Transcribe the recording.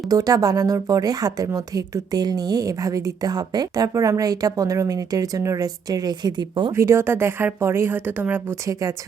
ডোটা বানানোর পরে হাতের মধ্যে একটু তেল নিয়ে এভাবে দিতে হবে। তারপর আমরা এটা 15 মিনিটের জন্য রেস্টে রেখে দিব। ভিডিওটা দেখার পরেই হয়তো তোমরা বুঝে গেছো।